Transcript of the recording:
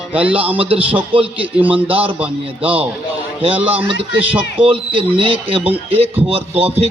হে আল্লাহ, আমাদের সকলকে ইমানদার বানিয়ে দাও। হে আল্লাহ, আমাদেরকে সকলকে নেক এবং এক হওয়ার তৌফিক।